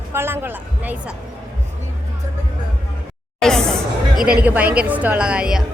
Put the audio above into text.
കൊള്ളാം കൊള്ളാം, നൈസാ. ഇതെനിക്ക് ഭയങ്കര ഇഷ്ടമുള്ള കാര്യമാണ്.